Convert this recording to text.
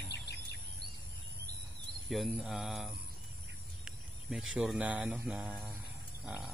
Yun, make sure na ano na.